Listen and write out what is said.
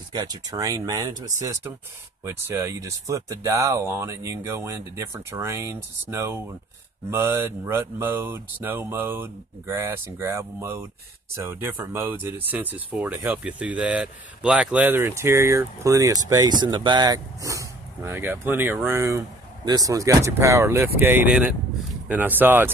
It's got your terrain management system, which you just flip the dial on it and you can go into different terrains, snow and mud and rut mode, snow mode, grass and gravel mode. So different modes that it senses for to help you through that. Black leather interior, plenty of space in the back. I got plenty of room. This one's got your power lift gate in it, and I saw it's